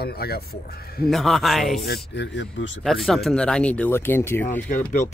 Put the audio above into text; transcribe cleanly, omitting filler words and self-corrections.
I got 4. Nice. So it boosted. That's something that I need to look into. It's got a built.